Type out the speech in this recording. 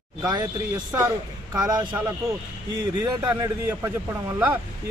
Gayatri SR కళాశాలకు ఈ result అనేది అప్పచెప్పడం వల్ల.